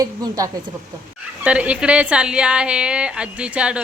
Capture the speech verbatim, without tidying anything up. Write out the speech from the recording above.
एक बूंद टाकायचं फक्त. तर इकडे चालली आहे आजीच्या.